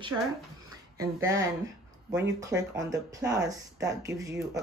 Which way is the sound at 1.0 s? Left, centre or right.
Centre.